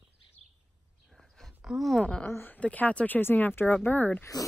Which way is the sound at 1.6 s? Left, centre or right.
Centre.